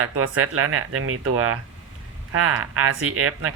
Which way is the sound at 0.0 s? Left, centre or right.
Right.